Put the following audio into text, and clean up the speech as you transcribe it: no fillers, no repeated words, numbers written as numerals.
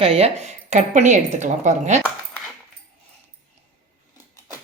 Cut பண்ணி எடுத்துக்கலாம் பாருங்கள்.